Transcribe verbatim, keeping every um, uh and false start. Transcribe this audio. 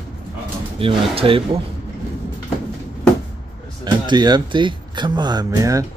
Uh-oh. You want a table? Empty, empty? Come on, man.